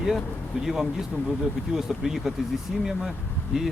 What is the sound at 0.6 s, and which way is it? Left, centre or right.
Speech, centre.